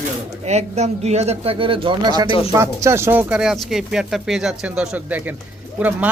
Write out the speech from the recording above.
একদম 2000 টাকা করে ঝর্ণা শাটিং বাচ্চা সহকারে আজকে এই পেয়ারটা পেয়ে যাচ্ছেন দর্শক। দেখেন পুরো।